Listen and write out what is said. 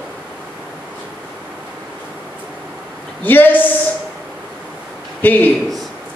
Yes, he is.